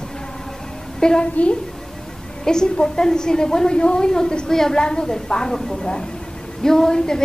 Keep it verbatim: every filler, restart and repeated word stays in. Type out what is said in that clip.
Pero aquí es importante decirle, bueno, yo hoy no te estoy hablando del párroco, ¿verdad? Yo hoy te